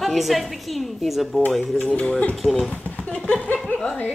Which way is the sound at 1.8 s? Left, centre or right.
Left.